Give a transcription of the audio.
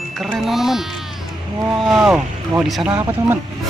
Keren teman-teman. Wow, wah di sana apa teman-teman?